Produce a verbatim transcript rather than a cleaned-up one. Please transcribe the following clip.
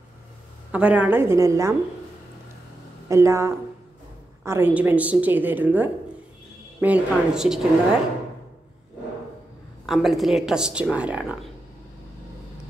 അവരാണ് ഇതിനെല്ലാം എല്ലാ അറേഞ്ച്മെൻറ്റ്സും ചെയ്തു തരുന്നത്. മേൽ കാണിച്ചിരിക്കുന്നവർ അമ്പലത്തിലെ ട്രസ്റ്റിമാരാണ്.